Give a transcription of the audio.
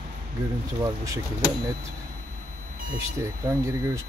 Görüntü var bu şekilde. Net HD ekran, geri görüş.